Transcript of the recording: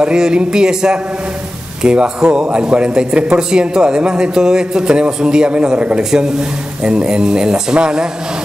Barrido y limpieza, que bajó al 43%. Además de todo esto, tenemos un día menos de recolección en la semana.